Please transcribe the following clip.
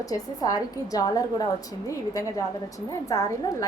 వచ్చేసి శారీకి జాలర్ కూడా వచ్చింది. ఈ విధంగా జాలర్ వచ్చింది. అండ్ శారీలో.